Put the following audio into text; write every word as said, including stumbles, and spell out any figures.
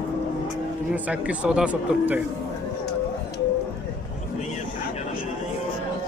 Ikki million sakkiz yuz savdosi bo'lib turibdi.